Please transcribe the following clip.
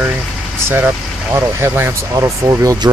Setup, auto headlamps, auto four-wheel drive.